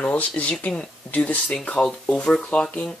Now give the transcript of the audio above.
Is you can do this thing called overclocking.